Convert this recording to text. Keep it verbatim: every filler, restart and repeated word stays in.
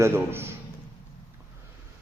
De olur.